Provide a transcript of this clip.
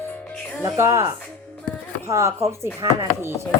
แล้วก็ พอครบ 15 นาทีใช่ไหม